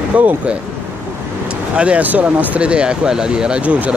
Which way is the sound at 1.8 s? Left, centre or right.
Right.